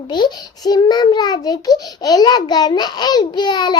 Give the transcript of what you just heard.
సింహం రాజుకి ఎలాగైనా హెల్ప్ చేయాలి.